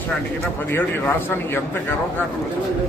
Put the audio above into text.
రాష్ట్రానికి 17 ఈ రాష్ట్రానికి ఎంత గర్వకారణం.